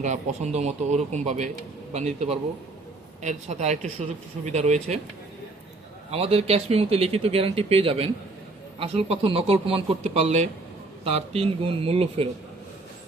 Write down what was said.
আমরা পছন্দ মতো ওরকমভাবে বানিয়ে দিতে পারবো। এর সাথে আরেকটা সুযোগ সুবিধা রয়েছে, আমাদের ক্যাশ মেমোতে লিখিত গ্যারান্টি পেয়ে যাবেন। আসল পাথর নকল প্রমাণ করতে পারলে তার 3 গুণ মূল্য ফেরত।